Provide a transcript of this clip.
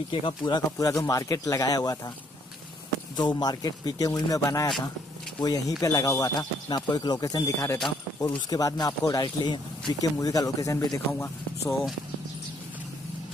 पीके का पूरा का पूरा जो मार्केट लगाया हुआ था, जो मार्केट पीके मूवी में बनाया था वो यहीं पे लगा हुआ था। मैं आपको एक लोकेशन दिखा देता हूँ और उसके बाद मैं आपको डायरेक्टली पीके मूवी का लोकेशन भी दिखाऊंगा। सो।